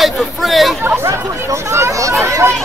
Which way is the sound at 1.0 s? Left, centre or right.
Right.